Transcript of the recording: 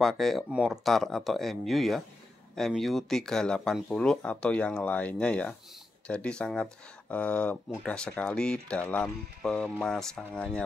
pakai mortar atau MU ya, MU 380 atau yang lainnya ya. Jadi sangat mudah sekali dalam pemasangannya.